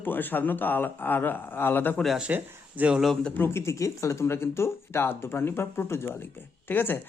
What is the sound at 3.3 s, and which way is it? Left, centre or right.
Speech, left.